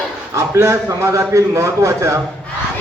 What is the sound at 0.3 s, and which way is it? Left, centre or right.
A man's voice, right.